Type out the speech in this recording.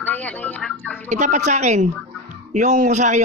Itapat sa akin. Yung rosaryo.